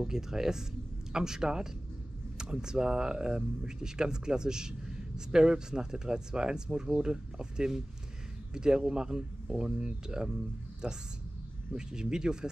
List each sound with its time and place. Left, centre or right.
0.0 s speech: centre